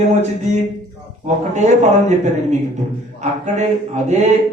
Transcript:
ఏమొచ్చింది? ఒకటే పదం చెప్పాను నేను మీకు ఇప్పుడు. అక్కడే అదే.